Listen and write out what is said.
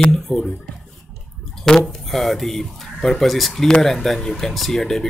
In Odoo. Hope the purpose is clear, and then you can see a debit.